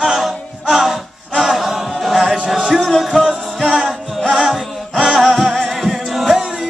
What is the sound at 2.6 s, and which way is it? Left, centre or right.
Music, left.